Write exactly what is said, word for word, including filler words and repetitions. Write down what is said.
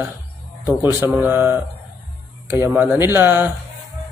Tungkol sa mga kayamanan nila.